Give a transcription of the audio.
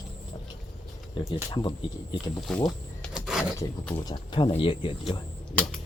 이렇게 한번 이렇게 묶고, 이렇게 묶고, 자, 편해.